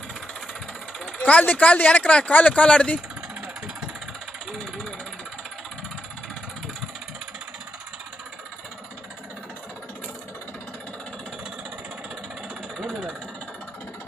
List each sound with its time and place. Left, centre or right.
1.1 s speech: left